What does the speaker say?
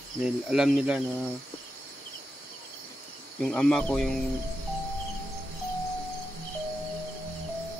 Dahil alam nila na yung ama ko yung.